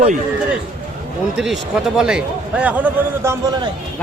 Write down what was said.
29। কত বলে? ভাই, এখনো পর্যন্ত দাম বলে নাই।